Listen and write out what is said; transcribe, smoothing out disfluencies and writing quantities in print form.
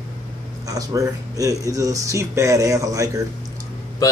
I swear, it just, she's badass. I like her.